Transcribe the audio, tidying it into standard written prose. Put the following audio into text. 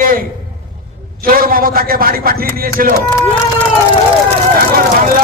চোর মমতাকে বাড়ি পাঠিয়ে দিয়েছিল। এখন বাংলা।